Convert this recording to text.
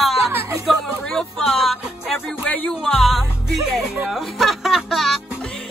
We going real far. Everywhere you are, VA.